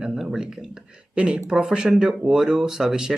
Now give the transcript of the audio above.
എന്ന് വിളിക്കുന്നത്. ഇനി പ്രൊഫഷന്റെ ഓരോ സവിശേഷ